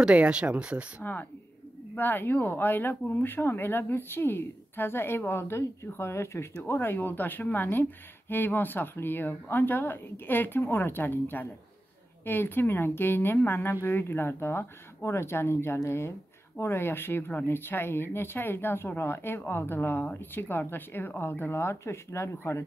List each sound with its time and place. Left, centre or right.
0.0 s speech: centre
2.0 s speech: left